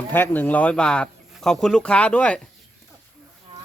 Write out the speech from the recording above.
แพ็ค100 บาท ขอบคุณลูกค้าด้วย